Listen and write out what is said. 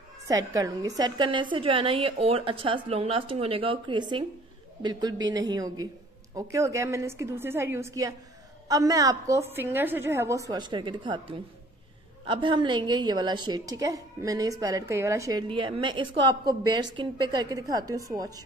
Set कर लूँगी। Set करने से जो है ना ये और अच्छा लॉन्ग लास्टिंग हो जाएगा और क्रीसिंग बिल्कुल भी नहीं होगी। ओके हो गया, मैंने इसकी दूसरी साइड यूज़ किया। अब मैं आपको फिंगर से जो है वो स्वॉच करके दिखाती हूँ। अब हम लेंगे ये वाला शेड, ठीक है। मैंने इस पैलेट का ये वाला शेड लिया है। मैं इसको आपको बेयर स्किन पे करके दिखाती हूँ स्वॉच।